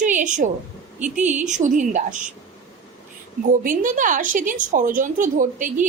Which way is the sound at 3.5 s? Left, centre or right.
Right.